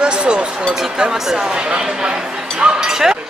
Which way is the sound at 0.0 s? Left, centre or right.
Right.